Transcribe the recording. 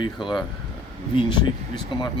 Поїхала в інший військкомат.